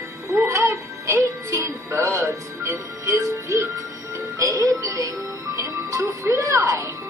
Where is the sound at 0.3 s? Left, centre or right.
Right.